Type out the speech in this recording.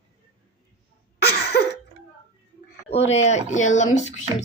Oraya yallamış kuşum.